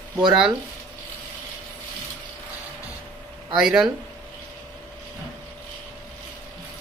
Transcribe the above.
Boron, iron.